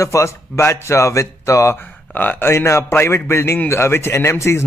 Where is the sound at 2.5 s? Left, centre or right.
Left.